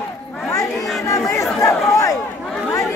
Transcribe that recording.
Марина, мы с тобой!